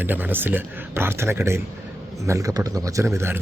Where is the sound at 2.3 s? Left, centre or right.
Right.